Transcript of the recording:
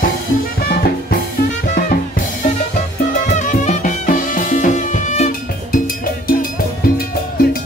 (no speech)